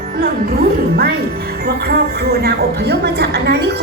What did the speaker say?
หล่อนรู้หรือไม่ว่าครอบครัวนางอพยพมาจากอาณานิค